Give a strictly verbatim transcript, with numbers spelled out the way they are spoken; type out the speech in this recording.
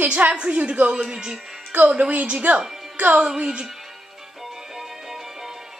Okay, time for you to go, Luigi. Go, Luigi, go. Go, Luigi.